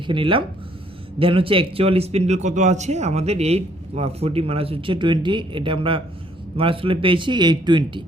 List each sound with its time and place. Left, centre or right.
0.1 s speech: right